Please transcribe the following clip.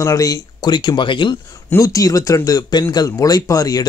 நாளை குறிக்கும் வகையில் 122 பெண்கள் முளைப்பாரி.